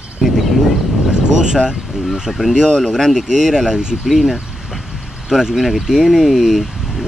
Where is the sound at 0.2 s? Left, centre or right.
Centre.